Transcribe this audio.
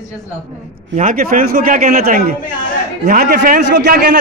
Just love them. यहाँ के fans को क्या कहना चाहेंगे? यहाँ के फैंस को क्या कहना?